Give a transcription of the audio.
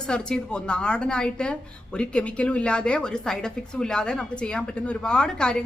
Search ചെയ്ത് പോകും. നാടനായിട്ട് ഒരു കെമിക്കലും ഇല്ലാതെ ഒരു സൈഡ് എഫക്ട്സും ഇല്ലാതെ നമുക്ക് ചെയ്യാൻ പറ്റുന്ന ഒരുപാട് കാര്യങ്ങൾ.